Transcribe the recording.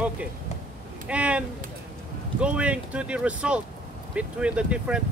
Okay. And going to the result between the different